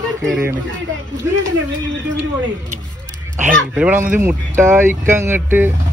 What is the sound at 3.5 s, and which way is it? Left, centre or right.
Speech, centre.